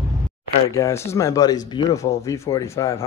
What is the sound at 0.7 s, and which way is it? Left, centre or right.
Speech, centre.